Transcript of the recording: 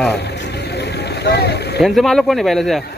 हा, यांचं मालक कोण आहे बैलाच्या?